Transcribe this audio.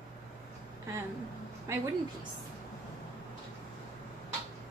my wooden piece.